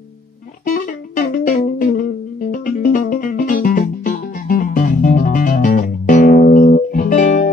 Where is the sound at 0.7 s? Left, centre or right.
Left.